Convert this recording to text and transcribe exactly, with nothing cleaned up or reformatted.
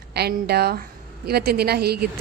And ಇವತ್ತಿನ ದಿನ ಹೇಗಿತ್ತು?